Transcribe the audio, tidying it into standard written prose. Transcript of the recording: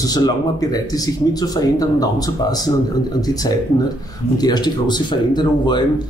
Also solange man bereit ist, sich mitzuverändern und anzupassen an die Zeiten. Nicht? Und die erste große Veränderung war eben,